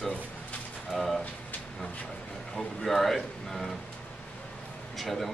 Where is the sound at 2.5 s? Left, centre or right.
Centre.